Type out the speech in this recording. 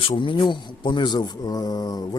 В меню, понизив.